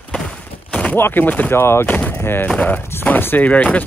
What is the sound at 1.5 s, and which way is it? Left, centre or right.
Speech, left.